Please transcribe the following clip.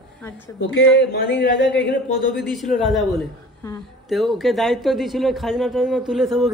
আচ্ছা। ওকে মানিক রাজাকে এখানে পদবি দিয়েছিল রাজা বলে। তো ওকে দায়িত্ব দিয়েছিল খাজনা টাজনা তুলে সব।